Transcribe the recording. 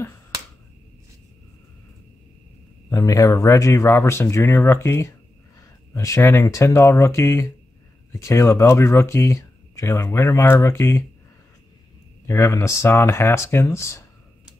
Then we have a Reggie Roberson Jr. rookie, a Channing Tindall rookie, a Caleb Elby rookie, Jalen Wydermyer rookie. Here we have an Hassan Haskins.